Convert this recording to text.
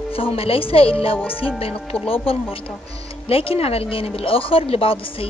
فهما ليس إلا وسيط بين الطلاب والمرضى. لكن على الجانب الآخر لبعض السيدات.